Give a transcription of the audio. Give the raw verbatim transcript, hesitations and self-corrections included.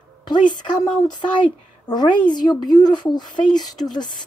Please come outside. Raise your beautiful face to the